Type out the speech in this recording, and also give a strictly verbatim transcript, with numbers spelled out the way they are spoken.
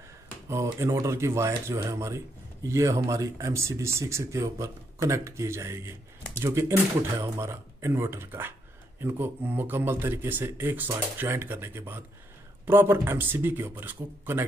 और इन्वर्टर की वायर जो है हमारी, ये हमारी M C B six के ऊपर कनेक्ट की जाएगी, जो कि इनपुट है हमारा इन्वर्टर का। इनको मुकम्मल तरीके से एक साथ ज्वाइंट करने के बाद proper M C B के ऊपर इसको कनेक्ट।